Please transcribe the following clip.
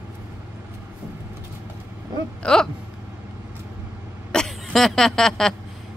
Oh.